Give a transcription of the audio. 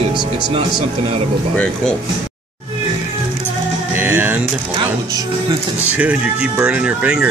It's not something out of a box. Very cool. And hold on. Ouch. Dude, you keep burning your fingers.